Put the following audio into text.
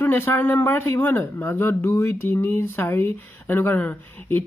Natural নাম্বাৰে থাকিব, হয় নহয়? মাজত 2, 3, 4 এনেকুৱা ধৰণৰ।